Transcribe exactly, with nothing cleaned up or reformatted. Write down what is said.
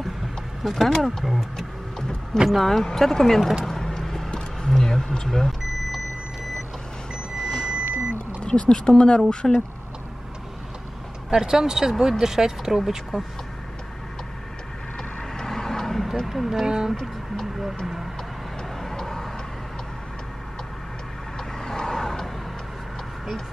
На камеру? Кого? Не знаю. У тебя документы? Нет, у тебя. Интересно, что мы нарушили? Артем сейчас будет дышать в трубочку. Вот это да.